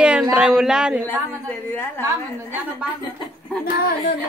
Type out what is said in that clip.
Bien, regulares. La sinceridad, vámonos, ya nos vamos. No, no, no.